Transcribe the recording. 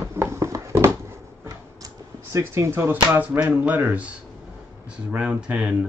16 total spots, random letters. This is round 10.